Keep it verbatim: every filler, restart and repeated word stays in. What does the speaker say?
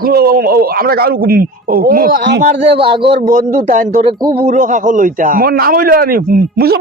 আমরা গাঁর। ও, আমার যে আগর বন্ধু তাইন তোরে খুব উড়ো খাকল হইতা। মোর নাম হইল আনি।